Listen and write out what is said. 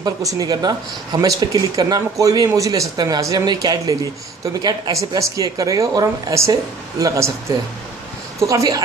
पर कुछ नहीं करना, हमें इस पर क्लिक करना। हम कोई भी इमोजी ले सकते हैं। यहाँ से हमने कैट ले ली तो हमें कैट ऐसे प्रेस किए करेंगे और हम ऐसे लगा सकते हैं। तो काफ़ी।